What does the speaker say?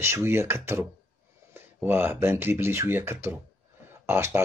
شوية كتروا، واه بانت لي بلي شوية كتروا.